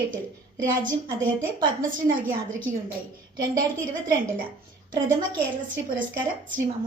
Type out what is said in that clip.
രാജ്യം അദ്ദേഹത്തെ പത്മശ്രീ നൽകി ആദരിക്കുകയുണ്ടായി. 2022 പ്രഥമ കേരളശ്രീ പുരസ്കാരം ശ്രീ.